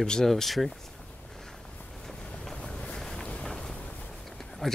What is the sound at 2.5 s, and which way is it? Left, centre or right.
Vehicle, centre.